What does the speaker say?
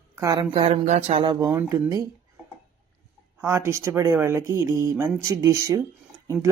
కారం కారంగా చాలా బాగుంటుంది. హాట్ ఇష్టపడే వాళ్ళకి ఇది మంచి డిష్. ఇంట్లో.